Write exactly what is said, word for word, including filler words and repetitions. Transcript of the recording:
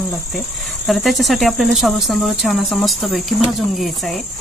लागते. तर त्याच्यासाठी आपल्याला शाबूस तांदूळ छान असा मस्तपैकी भाजून घ्यायचा आहे.